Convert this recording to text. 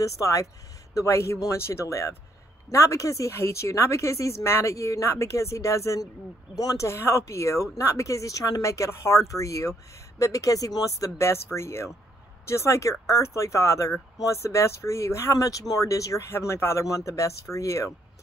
This life the way he wants you to live. Not because he hates you, not because he's mad at you, not because he doesn't want to help you, not because he's trying to make it hard for you, but because he wants the best for you. Just like your earthly father wants the best for you, how much more does your heavenly Father want the best for you?